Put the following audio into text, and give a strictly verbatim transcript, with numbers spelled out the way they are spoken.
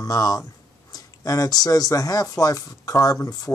Amount. And it says the half-life of carbon.